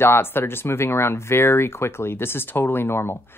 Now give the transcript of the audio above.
Dots that are just moving around very quickly. This is totally normal.